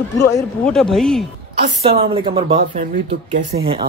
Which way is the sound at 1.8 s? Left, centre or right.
Centre.